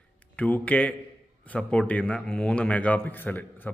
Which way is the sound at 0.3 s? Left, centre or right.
Left.